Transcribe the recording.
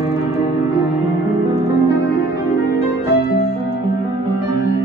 (no speech)